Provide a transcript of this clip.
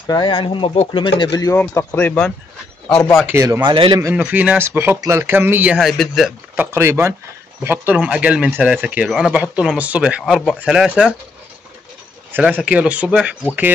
فيعني هم بوكلوا مني باليوم تقريبا 4 كيلو، مع العلم انه في ناس بحط للكمية هاي بالذات تقريبا بحط لهم أقل من 3 كيلو. أنا بحط لهم الصبح 3 كيلو الصبح وكيلو.